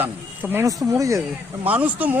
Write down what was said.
তো মানুষ তো মরে যাবে। মানুষ তো।